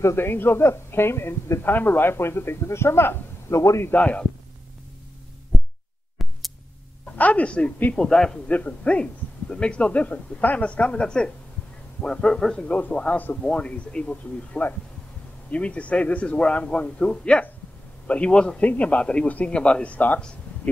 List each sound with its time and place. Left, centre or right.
0.0 s a man's voice: left
3.9 s speech: left
6.2 s a sound: centre
7.2 s a man's voice: left
8.5 s a man's voice: left